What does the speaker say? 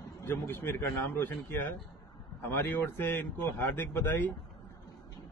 जम्मू कश्मीर का नाम रोशन किया है। हमारी ओर से इनको हार्दिक बधाई।